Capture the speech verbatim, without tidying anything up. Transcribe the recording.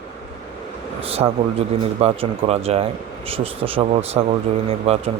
ছাগল যদি নির্বাচন করা যায়, সুস্থ সবল ছাগল যদি নির্বাচন।